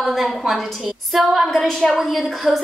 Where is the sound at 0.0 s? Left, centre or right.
Centre.